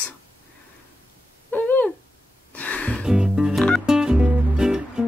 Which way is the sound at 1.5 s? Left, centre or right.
Left.